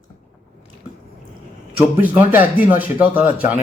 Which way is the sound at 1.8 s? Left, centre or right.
Centre.